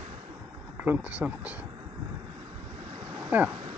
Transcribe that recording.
20 cent. Yeah.